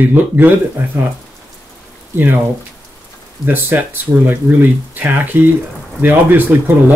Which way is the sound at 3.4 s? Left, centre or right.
Right.